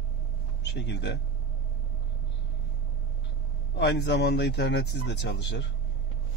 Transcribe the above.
Bu şekilde. Aynı zamanda internetsiz de çalışır.